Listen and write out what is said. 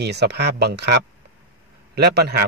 มีสภาพบังคับ และปัญหา